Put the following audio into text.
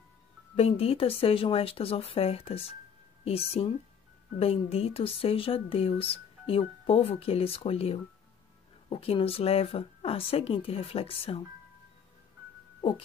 Benditas sejam estas ofertas, e sim, bendito seja Deus e o povo que ele escolheu. O que nos leva à seguinte reflexão. O